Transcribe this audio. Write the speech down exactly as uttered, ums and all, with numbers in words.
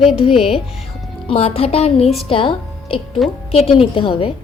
ধুয়ে মাথাটা আর নিচটা একটু কেটে নিতে হবে।